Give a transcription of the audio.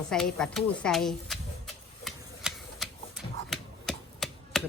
ใส่ปลาทูใส่